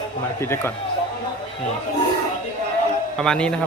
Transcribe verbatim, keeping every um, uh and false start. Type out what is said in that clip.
ประมาณปิดไว้ก่อน นี่ ประมาณนี้นะครับ